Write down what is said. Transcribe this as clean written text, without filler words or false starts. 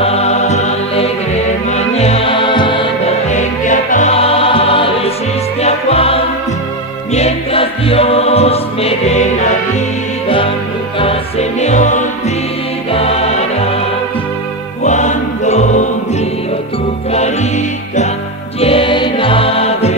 Alegre mañana en que apareciste a Juan, mientras Dios me dé la vida, nunca se me olvidará. Cuando miro tu carita llena de